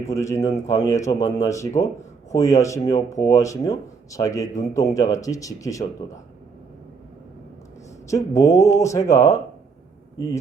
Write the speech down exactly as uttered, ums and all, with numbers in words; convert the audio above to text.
부르짖는 광야에서 만나시고 호위하시며 보호하시며 자기의 눈동자같이 지키셨도다. 즉 모세가 이